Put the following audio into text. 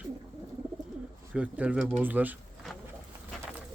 Gökler ve bozlar.